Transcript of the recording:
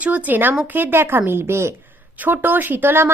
চেনা মুখের দেখা মিলবে। ছোট শীতলা।